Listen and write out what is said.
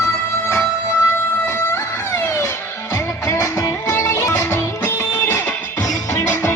கலக்கலன்னு அலைய நீரு.